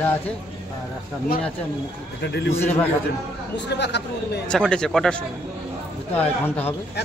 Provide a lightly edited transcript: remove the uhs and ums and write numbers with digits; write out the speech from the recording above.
আছে আর একটা মেয়ে আছে, মুশরেফা খাতুন। আচ্ছা, ঘটেছে কটার সময়? তো 1 ঘন্টা হবে।